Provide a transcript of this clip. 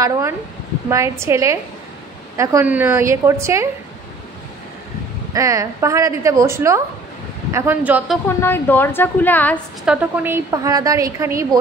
দারোয়ান মায়ের ছেলে এখন ইয়ে করছে, হ্যাঁ পাহারা দিতে বসলো। এখন যতক্ষণ নয় দরজা খুলে আসছে ততক্ষণ এই পাহারাদার এখানেই।